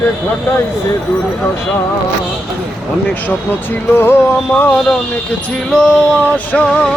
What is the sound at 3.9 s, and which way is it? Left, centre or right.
Music, left.